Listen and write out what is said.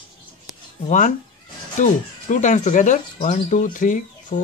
1 2, 2 times together, 1 2 3 4.